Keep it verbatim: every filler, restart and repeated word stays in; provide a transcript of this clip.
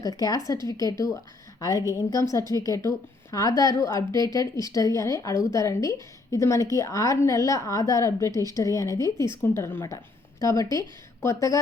Caste certificate, అలాగే income certificate, Aadhaar updated history అని అడుగుతారండి. ఇది మనకి ఆరు నెలల ఆధార్ అప్డేట్ హిస్టరీ అనేది తీసుకుంటారనమాట. కాబట్టి కొత్తగా.